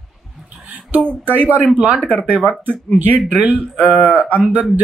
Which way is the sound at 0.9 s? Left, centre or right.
Right.